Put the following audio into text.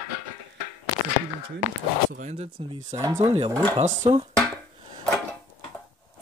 Ist das gut und schön, ich kann das so reinsetzen, wie es sein soll. Jawohl, passt so.